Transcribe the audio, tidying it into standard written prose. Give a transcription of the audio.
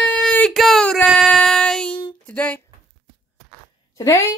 Cody! Today.